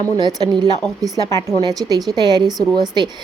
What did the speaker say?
म्हणूनच नीलला ऑफिसला पाठवण्याची त्याची तयारी सुरू असते.